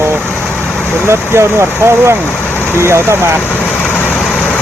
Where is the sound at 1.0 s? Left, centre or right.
Right.